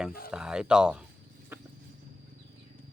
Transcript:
งสายต่อ